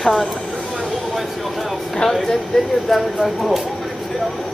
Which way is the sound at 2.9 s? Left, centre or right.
Centre.